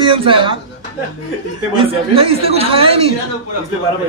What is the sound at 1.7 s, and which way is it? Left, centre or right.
Speech, centre.